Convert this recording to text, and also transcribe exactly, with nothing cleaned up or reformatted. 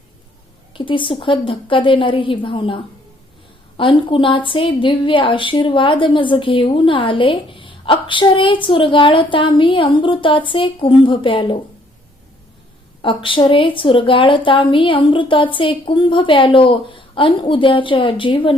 किती सुखद धक्का देणारी ही भावना. अन कुणाचे दिव्य आशीर्वाद मज घेऊन आले, अक्षरे चुरगाळता मी अमृताचे कुंभ प्यालो. अक्षरे चुरगाळता मी अमृताचे कुंभ प्यालो, अन उद्याच्या जीवन.